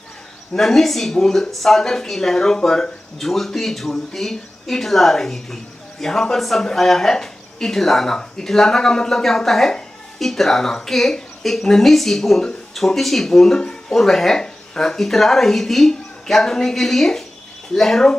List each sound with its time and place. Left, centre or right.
0.6 s a woman's voice: centre